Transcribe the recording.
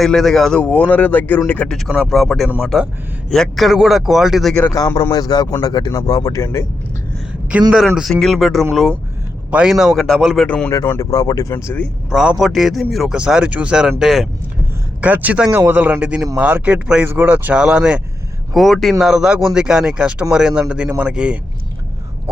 ఇల్లు అయితే కాదు, ఓనరే దగ్గరుండి కట్టించుకున్న ప్రాపర్టీ అనమాట. ఎక్కడ కూడా క్వాలిటీ దగ్గర కాంప్రమైజ్ కాకుండా కట్టిన ప్రాపర్టీ అండి. కింద రెండు సింగిల్ బెడ్రూమ్లు, పైన ఒక డబల్ బెడ్రూమ్ ఉండేటువంటి ప్రాపర్టీ ఫ్రెండ్స్ ఇది. ప్రాపర్టీ అయితే మీరు ఒకసారి చూసారంటే ఖచ్చితంగా వదలరండి. దీని మార్కెట్ ప్రైస్ కూడా చాలానే 1.5 కోటి దాకా ఉంది. కానీ కస్టమర్ ఏంటంటే దీన్ని మనకి